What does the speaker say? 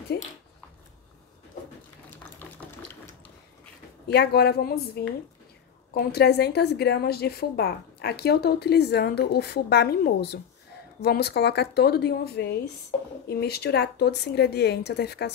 E agora vamos vir com 300 gramas de fubá. Aqui eu tô utilizando o fubá mimoso. Vamos colocar todo de uma vez e misturar todos os ingredientes até ficar